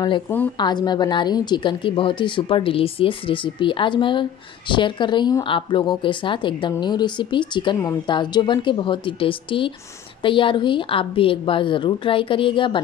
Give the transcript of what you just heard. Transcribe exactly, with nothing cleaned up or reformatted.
वालेकुम। आज मैं बना रही हूँ चिकन की बहुत ही super delicious recipe. आज मैं शेयर कर रही हूँ आप लोगों के साथ एकदम new recipe chicken Mumtaz, जो बन के बहुत ही टेस्टी तैयार हुई। आप भी एक बार ज़रूर ट्राई करिएगा।